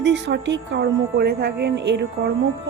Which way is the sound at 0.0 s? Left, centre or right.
Right.